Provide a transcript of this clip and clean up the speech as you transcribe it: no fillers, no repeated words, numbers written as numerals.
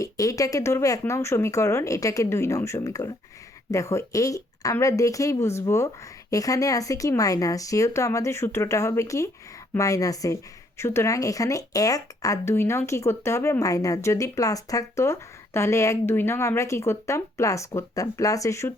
এইটাকে ধরবো 1 নং সমীকরণ, এটাকে 2 নং সমীকরণ। দেখো, এই আমরা দেখেই বুঝবো এখানে আছে কি মাইনাস, সেহেতু আমাদের সূত্রটা হবে কি মাইনাসের। সুতরাং এখানে 1 আর 2 নং কি করতে হবে? মাইনাস। যদি প্লাস থাকতো তাহলে 1 2 নং আমরা কি করতাম? প্লাস করতাম। প্লাসের সূত্র।